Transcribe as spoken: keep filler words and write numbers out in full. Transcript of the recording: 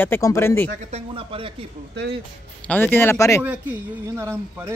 Ya te comprendí. No, o sea que tengo una pared aquí, pues usted ¿A dónde tiene la pared? ¿Cómo ve aquí? Y una gran pared.